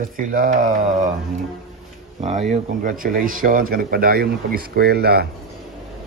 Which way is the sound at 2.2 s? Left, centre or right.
Centre.